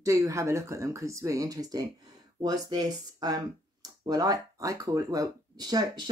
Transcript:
Do have a look at them because it's really interesting. Was this, well, I call it, well, show.